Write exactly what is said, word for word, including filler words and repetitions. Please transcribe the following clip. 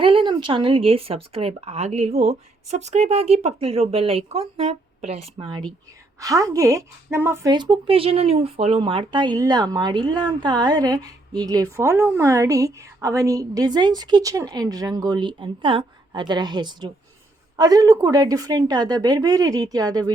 ಯಾರೆಲ್ಲ ನಮ್ಮ ಚಾನಲ್ಗೆ ಸಬ್ಸ್ಕ್ರೈಬ್ ಆಗಲಿಲ್ವೋ, ಸಬ್ಸ್ಕ್ರೈಬ್ ಆಗಿ ಪಕ್ಕದಲ್ಲಿರೋ ಬೆಲ್ ಐಕಾನ್ನ ಪ್ರೆಸ್ ಮಾಡಿ. ಹಾಗೆ ನಮ್ಮ ಫೇಸ್ಬುಕ್ ಪೇಜನ್ನು ನೀವು ಫಾಲೋ ಮಾಡ್ತಾ ಇಲ್ಲ, ಮಾಡಿಲ್ಲ ಅಂತ ಆದರೆ ಈಗಲೇ ಫಾಲೋ ಮಾಡಿ. ಅವನಿ designs kitchen and rangoli ಅಂತ ಅದರ ಹೆಸರು. ಅದರಲ್ಲೂ ಕೂಡ ಡಿಫ್ರೆಂಟ್ ಆದ ಬೇರೆ ಬೇರೆ ರೀತಿಯಾದ.